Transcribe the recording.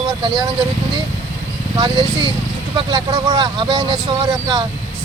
వారి కళ్యాణం జరుగుతుంది. నాకు తెలిసి చుట్టుపక్కల ఎక్కడ కూడా అభయాంజనేయ స్వామి వారి యొక్క